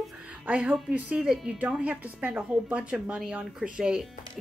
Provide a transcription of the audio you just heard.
I hope you see that you don't have to spend a whole bunch of money on crochet.